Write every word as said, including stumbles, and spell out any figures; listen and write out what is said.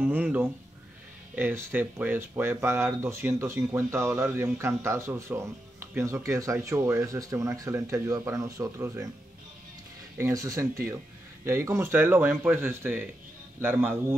Mundo este, pues puede pagar doscientos cincuenta dólares de un cantazo. So, pienso que Sideshow es este, una excelente ayuda para nosotros en, en ese sentido. Y ahí, como ustedes lo ven, pues este, la armadura.